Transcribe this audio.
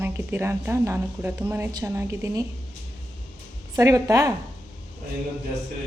ಚೆನ್ನಾಗಿದ್ದೀರಾ ಅಂತ. ನಾನು ಕೂಡ ತುಂಬಾ ಚೆನ್ನಾಗಿದ್ದೀನಿ. ಸರಿ ಗೊತ್ತಾ? ಇನ್ನೂ ಜಾಸ್ತಿ.